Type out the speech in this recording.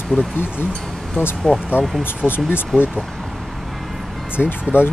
Por aqui e transportá-lo como se fosse um biscoito, ó. Sem dificuldade.